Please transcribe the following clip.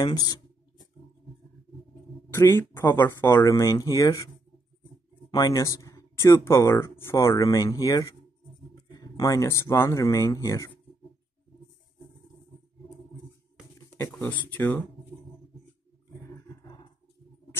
Times 3 power 4 remain here, minus 2 power 4 remain here, minus 1 remain here, equals to.